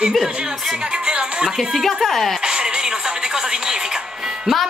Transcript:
Il video è bellissimo. Ma che figata è? Essere veri non sapete cosa significa. Mamma.